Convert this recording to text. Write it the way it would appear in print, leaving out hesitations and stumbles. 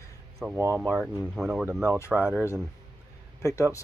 From Walmart and went over to Mel Triders and picked up